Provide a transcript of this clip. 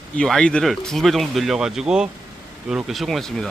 이 와이드를 2배 정도 늘려가지고 이렇게 시공했습니다.